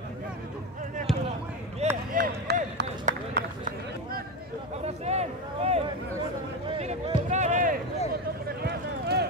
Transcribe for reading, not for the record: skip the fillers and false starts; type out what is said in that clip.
Bien, bien, bien. Tiene que cobrar.